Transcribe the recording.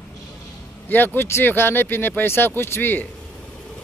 या कुछ खाने पीने पैसा कुछ भी?